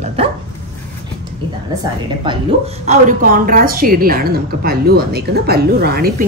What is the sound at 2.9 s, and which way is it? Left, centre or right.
A woman's voice, right.